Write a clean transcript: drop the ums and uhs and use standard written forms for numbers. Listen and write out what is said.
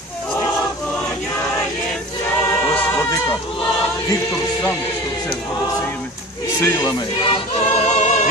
Ось владика Віктор сам все зробив своїми силами.